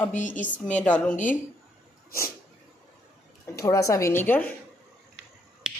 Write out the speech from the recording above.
अभी इसमें डालूंगी थोड़ा सा विनेगर।